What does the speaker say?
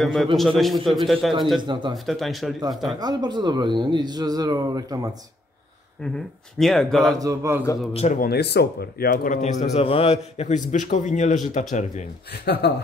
Poszedłeś w te tańsze. Tak, ale bardzo dobra linia, nic, że zero reklamacji. Mhm. Nie, bardzo, bardzo dobry. Czerwony jest super. Ja akurat nie jestem zadowolony, ale jakoś Zbyszkowi nie leży ta czerwień.